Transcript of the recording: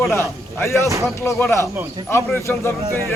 కూడా ఐ హాస్పిటల్లో కూడా ఆపరేషన్ జరుగుతాయి.